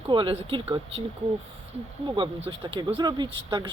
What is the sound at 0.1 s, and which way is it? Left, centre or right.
Speech, centre.